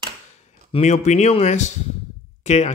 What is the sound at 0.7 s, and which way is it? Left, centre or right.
Speech, left.